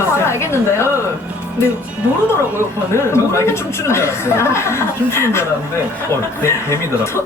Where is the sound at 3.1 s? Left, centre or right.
Left.